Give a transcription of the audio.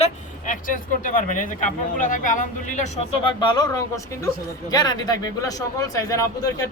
Exchange করতে পারবেন। এই যে কাপড়গুলো থাকবে আলহামদুলিল্লাহ শতভাগ ভালো, রং কোষ কিন্তু গ্যারান্টি থাকবে। এগুলো সকল সাইজের আপুদের ক্ষেত্রে।